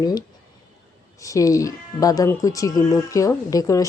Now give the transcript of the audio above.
আমি সেই বাদাম কুচিগুলোকেও ডেকোরেশন।